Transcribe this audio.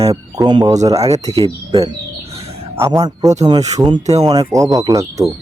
Chrome browser আগে থেকেই ban. আমার প্রথমে শুনতে অনেক অবাক লাগতো।